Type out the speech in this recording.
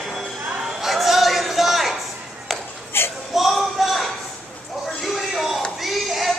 I tell you tonight, tomorrow night, over Unity Hall, the